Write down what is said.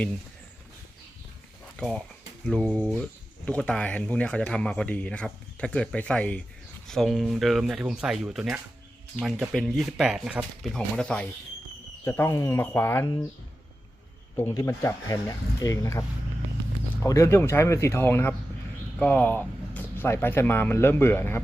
ล ก็รูตุ๊กตาแฮนด์พวกนี้เขาจะทำมาพอดีนะครับ ถ้าเกิดไปใส่ทรงเดิมเนี่ยที่ผมใส่อยู่ตัวเนี้ย มันจะเป็น 28 นะครับ เป็นของมอเตอร์ไซค์ จะต้องมาคว้าน ตรงที่มันจับแผ่นเนี่ยเองนะครับ ของเดิมที่ผมใช้มันเป็นสีทองนะครับ ก็ใส่ไปใส่มามันเริ่มเบื่อนะครับ